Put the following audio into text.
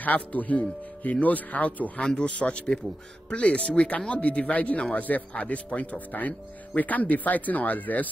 Have to him. He knows how to handle such people. Please, we cannot be dividing ourselves at this point of time. We can't be fighting ourselves.